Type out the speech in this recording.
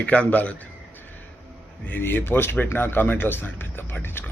శ్రీకాంత్ భారత్, నేను ఏ పోస్ట్ పెట్టినా కామెంట్లు వస్తున్నాను, పెద్ద పట్టించుకోను.